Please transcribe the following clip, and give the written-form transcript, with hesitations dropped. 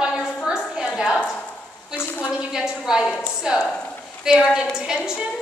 On your first handout, which is the one that you get to write in. So, they are intention,